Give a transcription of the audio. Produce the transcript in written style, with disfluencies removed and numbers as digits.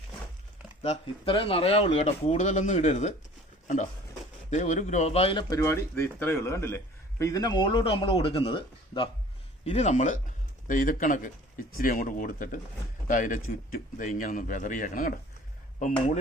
ഇതാ ഇത്രയും നിറയാവുള്ളൂ കേട്ടോ, കൂടുതലൊന്നും ഇടരുത്. കണ്ടോ, ഇതേ ഒരു ഗ്രോ ബാഗിലെ പരിപാടി ഇത് ഇത്രയേ ഉള്ളൂ, കണ്ടില്ലേ. അപ്പോൾ ഇതിന്റെ മുകളിലോട്ട് നമ്മൾ കൊടുക്കുന്നത് ഇതാ ഇനി നമ്മൾ ഇത് കണക്ക് ഇച്ചിരി അങ്ങോട്ട് കൊടുത്തിട്ട് ഇതാ അതിന്റെ ചുറ്റും ഇത് ഇങ്ങനെ ഒന്ന് വെതറിയേക്കണം കേട്ടോ. അപ്പോൾ മുകളിൽ.